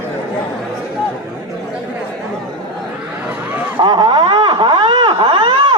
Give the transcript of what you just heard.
ఆహా.